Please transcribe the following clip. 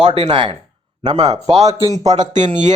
49 நம்ம பார்க்கிங் படத்தின்.